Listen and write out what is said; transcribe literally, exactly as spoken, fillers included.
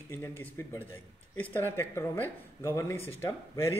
Engine की speed बढ़ जाएगी। इस तरह ट्रैक्टरों में governing system very.